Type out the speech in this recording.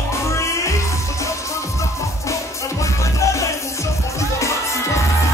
Freeze!